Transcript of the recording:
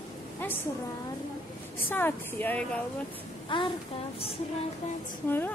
ეს რა არის? საათია ეგ ალბათ. არ გავს რაღაც. მაგრამ.